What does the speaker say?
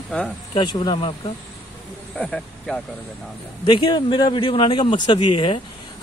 हाँ? क्या शुभ नाम है आपका? क्या करोगे नाम? देखिए, मेरा वीडियो बनाने का मकसद ये है।